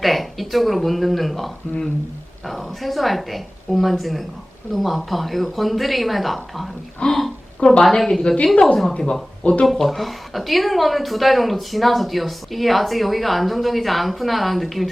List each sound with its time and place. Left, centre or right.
0.0 s speech: centre
7.0 s speech: centre
9.4 s speech: left
9.6 s speech: centre